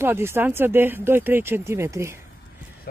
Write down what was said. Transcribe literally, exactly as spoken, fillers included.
La distanță de doi trei centimetri.